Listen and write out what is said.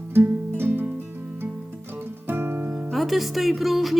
A ty stoi próżnie.